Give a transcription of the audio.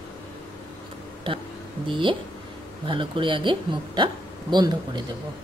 দিয়ে ভালো করে আগে মুখটা বন্ধ করে দেব।